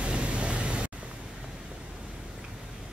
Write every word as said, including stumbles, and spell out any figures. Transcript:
(no speech)